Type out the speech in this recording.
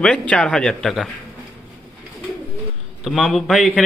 4000 টাকা। তো মাহবুব ভাই, এখানে।